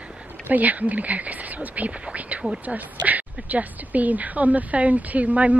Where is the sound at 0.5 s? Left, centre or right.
Right.